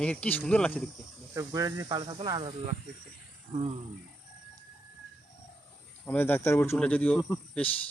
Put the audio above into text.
কি সুন্দর লাগছে দেখতে। তো ঘুরে যদি পাল্টা থাকতো না, আলাদা লাগতো দেখতে। আমাদের ডাক্তারবাবুর চুলটা যদিও বেশ।